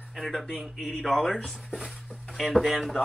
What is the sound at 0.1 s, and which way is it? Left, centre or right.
Speech, centre.